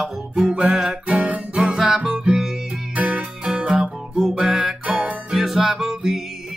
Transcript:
Will go back home, 'cause I believe I will go back home. Yes, I believe.